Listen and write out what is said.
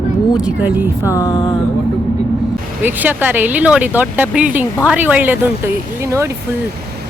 Burj Khalifa. ವೀಕ್ಷಕರೇ, ಇಲ್ಲಿ ನೋಡಿ, ದೊಡ್ಡ ಬಿಲ್ಡಿಂಗ್, ಭಾರಿ ಒಳ್ಳೇದುಂಟು. ಇಲ್ಲಿ ನೋಡಿ ಫುಲ್.